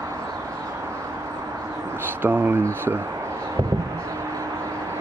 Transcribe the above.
The starlings are.